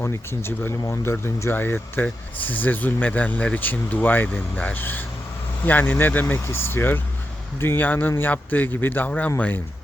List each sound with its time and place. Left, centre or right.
0.0 s speech: left